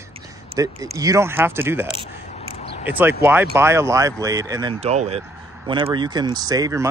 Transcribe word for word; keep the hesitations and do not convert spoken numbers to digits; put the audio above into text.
You don't have to do that. It's like, why buy a live blade and then dull it whenever you can save your money?